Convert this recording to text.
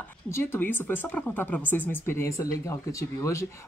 Dito isso, foi só para contar para vocês uma experiência legal que eu tive hoje.